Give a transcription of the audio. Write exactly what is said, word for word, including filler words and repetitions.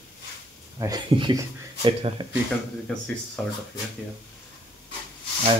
I it you can you can see sort of here here. I.